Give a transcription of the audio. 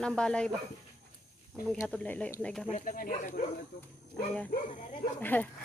Nang balay ba? Among gihatod layo na gamay. Ayan.